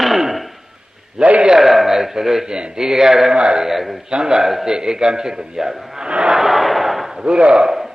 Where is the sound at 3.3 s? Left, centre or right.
Right.